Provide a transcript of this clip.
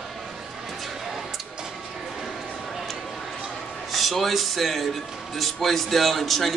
Soy said, después del.